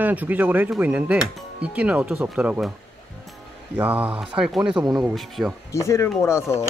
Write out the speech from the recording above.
주기적으로 해주고 있는데 이끼는 어쩔 수 없더라고요. 야, 살 꺼내서 먹는 거 보십시오. 기세를 몰아서.